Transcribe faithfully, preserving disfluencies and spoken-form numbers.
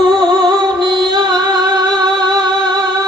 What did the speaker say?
দুনিয়া।